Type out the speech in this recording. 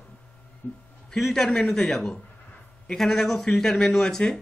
Filter মেনুতে যাব। এখানে দেখো ফিল্টার মেনু আছে।